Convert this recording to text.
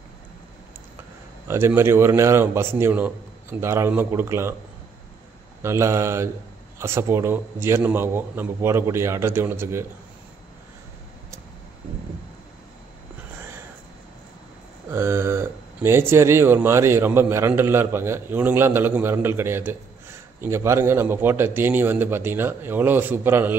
அதே மாதிரி ஒரு நேரம் பசுந்தீவனம் தாராளமாக கொடுக்கலாம். நல்லா அசை போடும், ஜீரணமாகும் நம்ம போடக்கூடிய அடர் தீவனத்துக்கு. மேச்சேரி ஒரு மாதிரி ரொம்ப மிரண்டலாக இருப்பாங்க. இவனுங்களாம் அந்தளவுக்கு மிரண்டல் கிடையாது. இங்கே பாருங்கள், நம்ம போட்ட தீனி வந்து பார்த்திங்கன்னா எவ்வளோ சூப்பராக நல்லா.